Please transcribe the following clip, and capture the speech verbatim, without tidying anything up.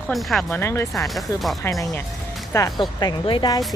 คนขับเบาะนั่งโดยสารก็คือเบาะภายในเนี่ยจะตกแต่งด้วยด้ายสี